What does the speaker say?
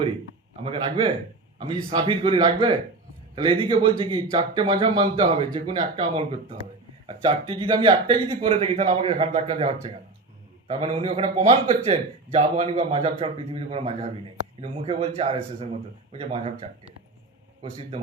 করি, আমাকে রাখবে? আমি যদি সাফির করি রাখবে? তাহলে এদিকে বলছে কি চারটে মাঝাব মানতে হবে, যে কোনো একটা আমল করতে হবে। আর চারটে যদি আমি একটাই যদি করে থাকি তাহলে আমাকে ঘাট ধাক্কা দেওয়া হচ্ছে কেন? তার মানে উনি ওখানে প্রমাণ করছেন যে আবু হানিফা মাঝাব ছাড়া পৃথিবীর কোনো মাঝাবই নেই, কিন্তু মুখে বলছে RSS এর মতো, বলছে মাঝাব চারটে প্রসিদ্ধ।